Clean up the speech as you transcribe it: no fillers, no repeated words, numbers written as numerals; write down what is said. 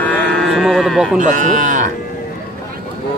সম্ভবত বকন বাছুর।